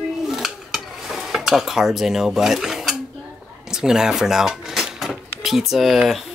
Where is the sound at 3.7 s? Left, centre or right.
Centre.